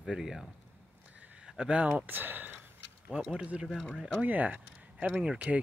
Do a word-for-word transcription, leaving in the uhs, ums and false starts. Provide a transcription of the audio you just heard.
Video about what what is it about, right? Oh yeah, having your cake.